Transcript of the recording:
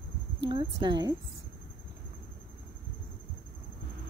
Well, that's nice.